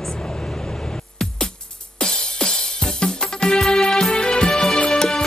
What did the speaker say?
نسمعه.